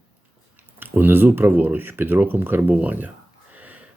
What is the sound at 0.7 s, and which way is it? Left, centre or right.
Speech, right.